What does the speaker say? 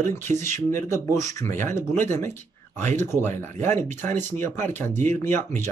Kesişimleri de boş küme. Yani bu ne demek? Ayrık olaylar. Yani bir tanesini yaparken diğerini yapmayacak.